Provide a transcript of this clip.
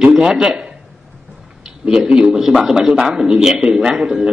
Trước hết đấy, bây giờ cái vụ mình số 3, số 7, số 8 mình dẹp đi lát của tụi.